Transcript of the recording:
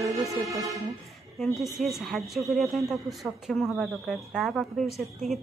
ସେ ପ୍ରଶ୍ନ ଯେମିତି ସିଏ ସାହାଯ୍ୟ କରିବା ପାଇଁ ତାକୁ ସକ୍ଷମ ହେବା ଦରକାର, ତା ପାଖରେ ବି ସେତିକି।